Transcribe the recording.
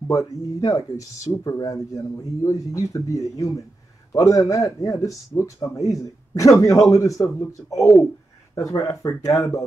But he's not like a super ravaged animal. He used to be a human. But other than that, yeah, this looks amazing. I mean, all of this stuff looks. Oh, that's right. I forgot about.